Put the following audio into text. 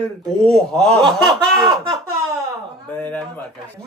Oha! Ne yaptın? Ben eğlendim arkadaşlar.